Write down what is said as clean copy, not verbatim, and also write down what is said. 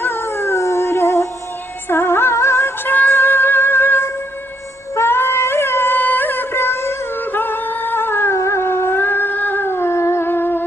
ಸಾಕ್ಷಾತ್ ಪರಬ್ರಹ್ಮ.